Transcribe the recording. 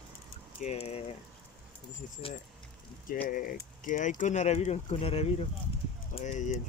Que, ¿cómo se dice? Que hay coronavirus, coronavirus. Oye, y el